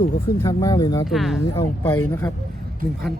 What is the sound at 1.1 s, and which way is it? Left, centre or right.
Speech, centre.